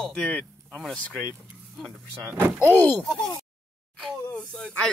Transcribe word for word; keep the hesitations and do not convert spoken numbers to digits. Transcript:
Dude, I'm gonna scrape one hundred percent. Oh! Oh, oh that was I.